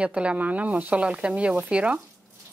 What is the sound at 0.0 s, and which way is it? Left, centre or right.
Speech, centre.